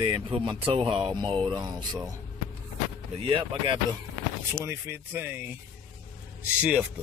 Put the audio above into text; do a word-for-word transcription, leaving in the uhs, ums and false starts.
And put my tow haul mode on. So, but yep, I got the twenty fifteen shifter.